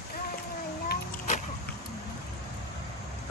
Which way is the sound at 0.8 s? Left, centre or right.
Left.